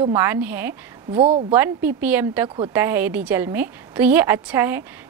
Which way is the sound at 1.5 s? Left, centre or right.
Centre.